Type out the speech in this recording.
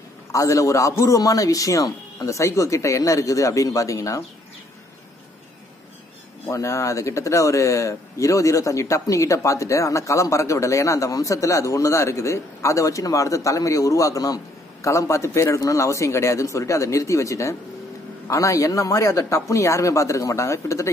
அதுல ஒரு அபூர்வமான விஷயம் அந்த சைக்கோ கிட்ட என்ன இருக்குது அப்படின்னு பாத்தீங்கன்னா, நான் அது கிட்டத்தட்ட ஒரு 20-25 டப்னி கிட்ட பார்த்துட்டேன். ஆனா களம் பறக்க விடலை. ஏன்னா அந்த வம்சத்துல அது ஒண்ணுதான் இருக்குது. அதை வச்சு நம்ம அடுத்த தலைமுறையை உருவாக்கணும், களம் பார்த்து பேர் எடுக்கணும்னு அவசியம் கிடையாதுன்னு சொல்லிட்டு அதை நிறுத்தி வச்சுட்டேன். ஆனா என்ன மாதிரி அதை டப்புன்னு யாருமே பார்த்துருக்க மாட்டாங்க. கிட்டத்தட்ட